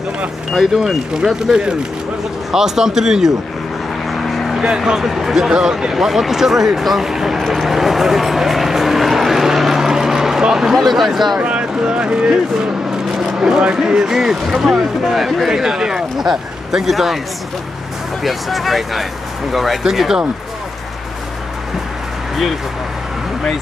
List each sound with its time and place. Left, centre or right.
0.6 s speech: centre
4.1 s vehicle: centre
4.6 s speech: centre
11.3 s speech: right; by 17.2 s centre
18.2 s speech: centre